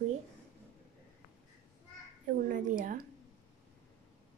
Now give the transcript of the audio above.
Qui e una di là.